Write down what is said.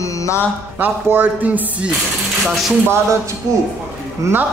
Na porta em si. Tá chumbada, tipo, na